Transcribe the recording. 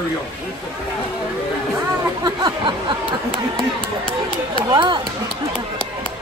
What?